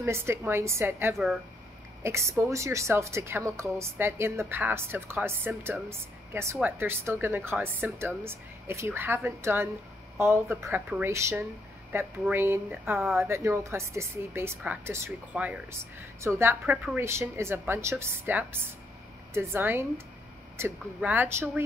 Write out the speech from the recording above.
Optimistic mindset ever, expose yourself to chemicals that in the past have caused symptoms. Guess what? They're still going to cause symptoms if you haven't done all the preparation that neuroplasticity-based practice requires. So that preparation is a bunch of steps designed to gradually